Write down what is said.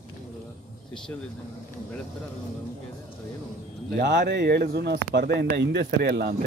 ಶಿಷ್ಯರಿದ್ದಂಗೆ ಬೆಳೆಸ್ತಾರೆ, ಅದೊಂದು ನಂಬಿಕೆ ಇದೆ. ಅದು ಏನು ಯಾರೇ ಹೇಳಿದ್ರು ನಾವು ಸ್ಪರ್ಧೆಯಿಂದ ಹಿಂದೆ ಸರಿಯಲ್ಲ ಅಂತ.